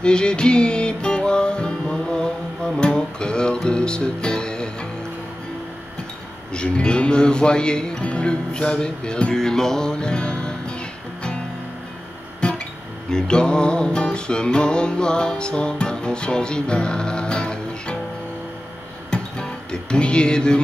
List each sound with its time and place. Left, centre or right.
0.0 s music: centre
6.5 s speech: centre
8.0 s music: left
12.4 s guitar: left
13.1 s music: centre
19.0 s music: centre